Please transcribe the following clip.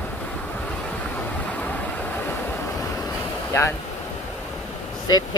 Yan. Set.